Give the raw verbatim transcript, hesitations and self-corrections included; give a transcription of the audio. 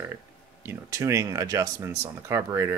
You know, tuning adjustments on the carburetor.